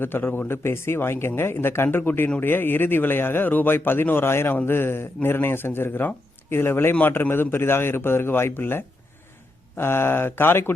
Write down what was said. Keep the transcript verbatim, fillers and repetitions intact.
தொடர்பு கொண்டு பேசி வாங்கிக்கோங்க. இந்த கன்றுக்குட்டியினுடைய இறுதி விலையாக ரூபாய் பதினோராயிரம் வந்து நிர்ணயம் செஞ்சுருக்கிறோம். இதில் விலை மாற்றம் எதுவும் பெரிதாக இருப்பதற்கு வாய்ப்பில்லை. காரைக்குடி.